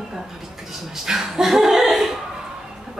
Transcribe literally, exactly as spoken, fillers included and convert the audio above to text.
びっくりしました。やっぱ。